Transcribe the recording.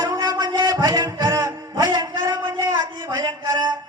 करुणा म्हणजे भयंकर, भयंकर म्हणजे अति भयंकर.